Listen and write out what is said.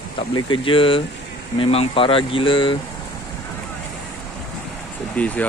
Tak boleh kerja, memang parah gila. Sedih sia.